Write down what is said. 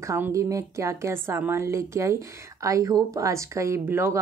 दिखाऊंगी मैं क्या क्या सामान लेके आई। I hope आज का ये ब्लॉग।